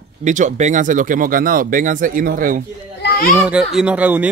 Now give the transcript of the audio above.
Bicho, vénganse los que hemos ganado, vénganse y nos reunimos.